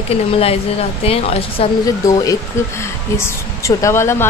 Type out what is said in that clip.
के नेबुलाइज़र आते हैं और इसके साथ मुझे दो, एक ये छोटा वाला।